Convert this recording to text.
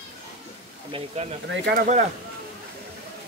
La mexicana. La mexicana afuera.